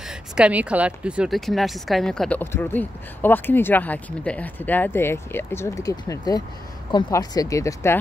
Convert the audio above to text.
Skameykalar düzürdü. Kimlərsə skameykada otururdu. O vaxt kim icra hakimiyyəti də, deyək, icra da getmirdi. Kompartiya gedirdi də.